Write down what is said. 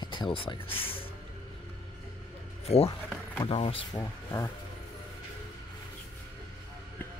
It was like $4 for her.